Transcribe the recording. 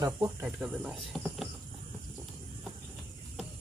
आपको टाइट कर देना है।